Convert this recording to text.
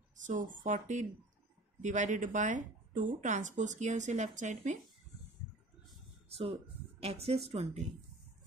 So 40 divided by 2, transpose किया उसे left side में, so x is 20.